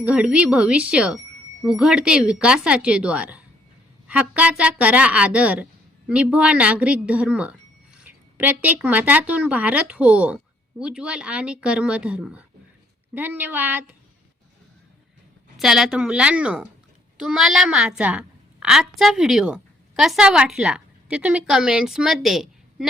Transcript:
घडवी भविष्य, उघडते विकासाचे द्वार. हक्काचा करा आदर, निभवा नागरिक धर्म. प्रत्येक मतातून भारत हो उज्ज्वल आणि कर्मधर्म. धन्यवाद. चला तर मुलांनो, तुम्हाला माझा आजचा व्हिडिओ कसा वाटला ते तुम्ही कमेंट्समध्ये.